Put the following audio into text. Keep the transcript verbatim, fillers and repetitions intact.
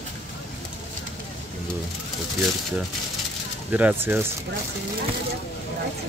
Kopierkę. Gracias.